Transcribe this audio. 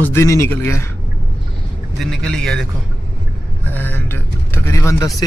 उस दिन ही निकल गया, दिन निकल ही गया देखो। एंड तकरीबन 10 से